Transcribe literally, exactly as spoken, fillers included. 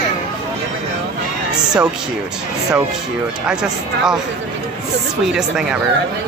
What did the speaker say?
So cute, so cute. I just, oh, sweetest thing ever.